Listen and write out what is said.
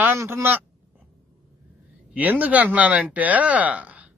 అంటున్నా. ఎందుకంటున్నానంటే.